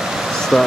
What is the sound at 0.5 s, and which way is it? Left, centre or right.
Speech, centre.